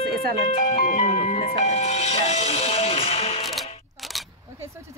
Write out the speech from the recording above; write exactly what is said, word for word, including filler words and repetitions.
Salad. Salad. Yeah. Okay, so today.